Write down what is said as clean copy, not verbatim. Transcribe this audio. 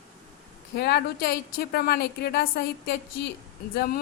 खेळाडूच्या इच्छेप्रमाणे क्रीडा साहित्याची.